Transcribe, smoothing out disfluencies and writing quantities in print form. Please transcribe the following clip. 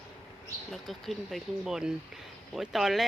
แล้วก็ขึ้นไปข้างบนโอ้ยตอนแรก